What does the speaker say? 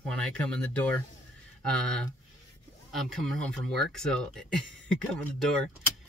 When I come in the door, I'm coming home from work, so come in the door.